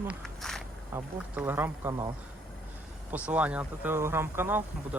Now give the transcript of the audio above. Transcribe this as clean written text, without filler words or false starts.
Або в телеграм-канал. Посилання на телеграм-канал буде.